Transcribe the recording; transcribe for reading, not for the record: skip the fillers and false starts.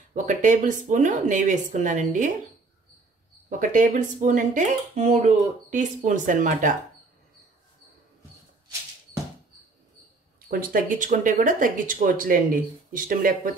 1 table spoon నెయ్యి వేసుకున్నానండి. 1 table spoon అంటే 3 టీ స్పూన్స్ అన్నమాట. కొంచెం తగ్గించుకుంటే కూడా తగ్గించుకోవచ్చులేండి, ఇష్టం లేకపోతే.